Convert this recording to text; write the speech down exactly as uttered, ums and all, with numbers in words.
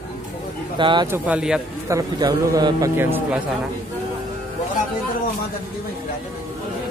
Kita coba lihat terlebih dahulu ke bagian sebelah sana.